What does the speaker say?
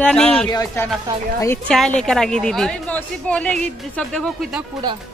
चाय नाश्ता आ गया। ये चाय लेकर आ गई दीदी। अरे मौसी बोलेगी सब देखो कितना कूड़ा।